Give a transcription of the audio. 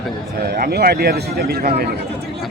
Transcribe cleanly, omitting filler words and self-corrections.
হ্যাঁ, আমিও আইডিয়া দিচ্ছি যে 20 ভাঙে নেবো।